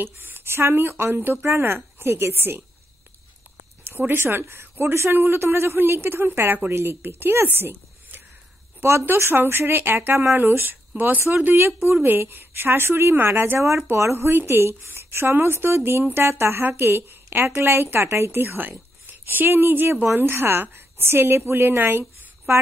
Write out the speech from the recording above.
স্বামী অন্তপ্রাণা থেকেছে। কোটেশনগুলো তোমরা যখন লিখবে তখন প্যারা করে লিখবে, ঠিক আছে? পদ্ম সংসারে একা মানুষ। বছর দুয়েক পূর্বে শাশুড়ি মারা যাওয়ার পর হইতেই সমস্ত দিনটা তাহাকে একলাই কাটাইতে হয়। সে নিজে বন্ধা, ছেলেপুলে নাই।